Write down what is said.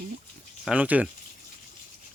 ฮะลุงจืน